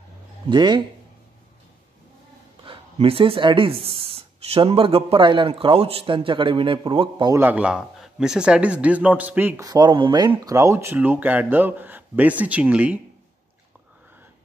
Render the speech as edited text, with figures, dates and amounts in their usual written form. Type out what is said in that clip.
जे मिसेस ॲडिस क्षणभर गप्प राहिला आणि क्राउच त्यांच्याकडे विनयपूर्वक पाहू लागला. Mrs. Adis did not speak for a moment. Crouch look at the beseechingly.